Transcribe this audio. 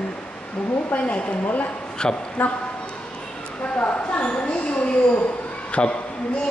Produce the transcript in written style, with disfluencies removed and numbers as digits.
บ่ฮู้ไปไหนกั๋นหมดละ ครับ เนาะ แล้วก็ช่างคนนี้อยู่ ครับ อยู่นี่